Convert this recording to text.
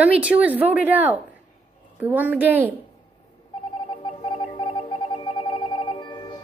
Dummy 2 is voted out. We won the game.